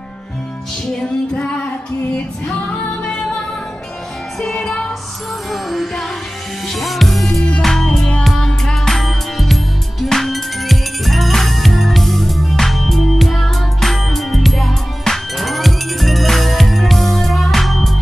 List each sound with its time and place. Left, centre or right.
0.8 s music: centre
2.7 s music: centre